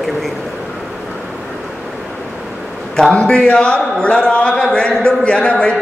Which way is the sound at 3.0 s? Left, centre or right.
Centre.